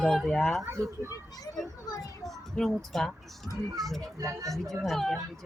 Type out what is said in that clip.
Oldu ya. Bura mutfağı. Bir dakika, video var ya, video.